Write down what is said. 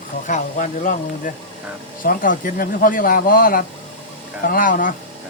ขอข่าวก่อนจะล่องลงเด้อ ครับ 297มันคือพ่อเรียกว่าบ่รับ ครับ ฟังเล่าเนาะ